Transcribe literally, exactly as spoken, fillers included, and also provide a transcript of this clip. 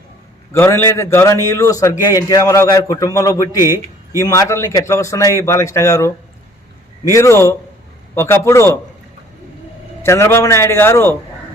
గౌరవనీయ గౌరవనీయులు స్వర్గీయ ఎన్టీ రామారావు గారి కుటుంబంలో పుట్టి ఈ మాటలు నీకు ఎట్లా వస్తున్నాయి బాలకృష్ణ గారు? మీరు ఒకప్పుడు చంద్రబాబు నాయుడు గారు.